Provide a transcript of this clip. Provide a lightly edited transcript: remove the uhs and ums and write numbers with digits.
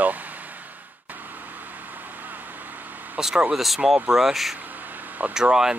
I'll start with a small brush. I'll draw in